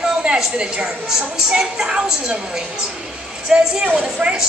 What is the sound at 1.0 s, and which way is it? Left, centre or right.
Speech, centre.